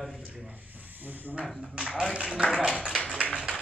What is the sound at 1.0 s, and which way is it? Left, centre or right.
Speech, right.